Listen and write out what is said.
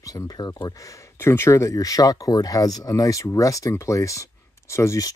And paracord, to ensure that your shock cord has a nice resting place. So as you